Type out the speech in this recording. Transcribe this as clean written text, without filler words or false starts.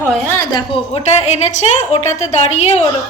হয়। হ্যাঁ দেখো, ওটা এনেছে, ওটাতে দাঁড়িয়ে ওরকম।